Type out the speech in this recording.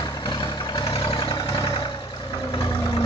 (no speech)